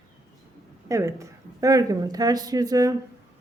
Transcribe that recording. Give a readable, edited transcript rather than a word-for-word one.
Evet, örgümün ters yüzü.